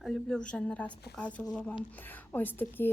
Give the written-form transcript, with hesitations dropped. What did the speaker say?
Люблю, вже не раз показувала вам ось такі.